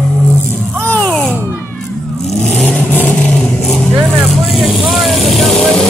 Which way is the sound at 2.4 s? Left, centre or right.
Centre.